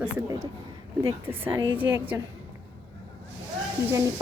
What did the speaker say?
দেখতেছে। আর এই যে একজন কি জানি।